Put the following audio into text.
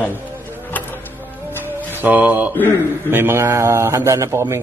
So, may mga handa na po kaming.